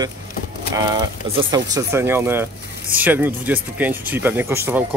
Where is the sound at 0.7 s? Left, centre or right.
Centre.